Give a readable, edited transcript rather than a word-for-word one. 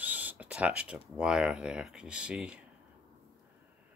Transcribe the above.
Attached a wire there, can you see?